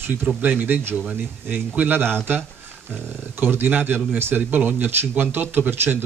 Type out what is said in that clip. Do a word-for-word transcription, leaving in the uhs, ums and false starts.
Sui problemi dei giovani, e in quella data, eh, coordinati dall'Università di Bologna, il cinquantotto per cento.